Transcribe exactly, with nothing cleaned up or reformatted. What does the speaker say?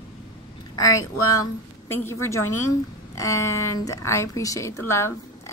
All right, well, thank you for joining, and I appreciate the love.